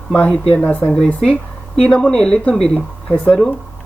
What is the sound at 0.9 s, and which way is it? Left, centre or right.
Speech, centre.